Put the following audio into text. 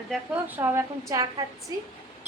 দেখো সব এখন চা খাচ্ছি।